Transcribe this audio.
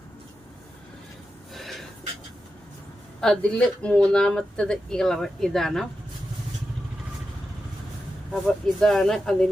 അതിൽ മൂന്നാമത്തത് ഈ കളർ ഇതാണ്. അപ്പോൾ ഇതാണ് അതിന്റെ.